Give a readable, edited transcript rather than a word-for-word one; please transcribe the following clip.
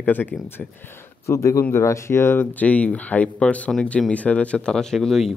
কাছে কিনছে। তো দেখুন, রাশিয়ার যেই হাইপারসনিক যে মিসাইল আছে তারা সেগুলো।